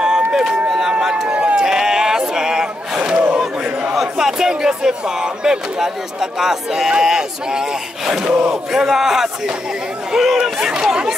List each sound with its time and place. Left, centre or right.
0.0 s a sound: centre
1.0 s speech: centre
1.3 s speech: right
1.6 s a sound: centre
3.9 s speech: centre
10.4 s speech: centre